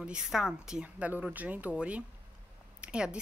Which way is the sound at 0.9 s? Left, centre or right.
Right.